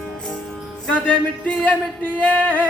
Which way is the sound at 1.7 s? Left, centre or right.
Left.